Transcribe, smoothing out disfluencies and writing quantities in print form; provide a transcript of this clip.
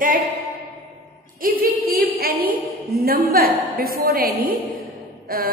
That if we keep any number before any